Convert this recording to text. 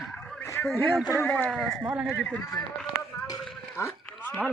ನಮ್ಮ ಕಡೆಯಿಂದ ಸ್ಮಾಲ್ ಹಂಗೆ ಗಿಫ್ಟ್ ಇರ್ತದೆ. ಸ್ಮಾಲ್.